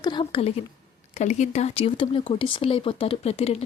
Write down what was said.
గ్రహం కలిగిందా జీవితంలో కోటీశ్వరులు అయిపోతారు. ప్రతి 2